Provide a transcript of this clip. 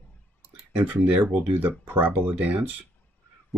And from there, we'll do the parabola dance.